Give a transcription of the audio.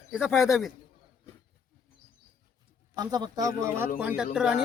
याचा फायदा होईल. आमचा फक्त कॉन्ट्रॅक्टर आणि.